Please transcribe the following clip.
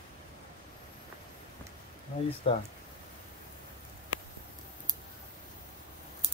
Ahí está.